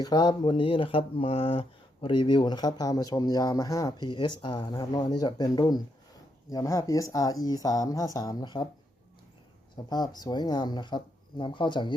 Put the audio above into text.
ครับวันนี้นะครับมารีวิวนะครับพามาชม Yamaha PSR นะครับเนาะอันนี้จะเป็นรุ่น Yamaha PSR E 3 5 3นะครับ สภาพสวยงามนะครับนำเข้าจาก